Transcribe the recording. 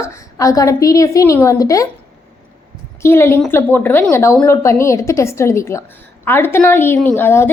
அதுக்கான பிடிஎஃபையும் நீங்கள் வந்துட்டு கீழே லிங்க்கில் போட்டுருவேன். நீங்கள் டவுன்லோட் பண்ணி எடுத்து டெஸ்ட் எழுதிக்கலாம். அடுத்த நாள் ஈவினிங், அதாவது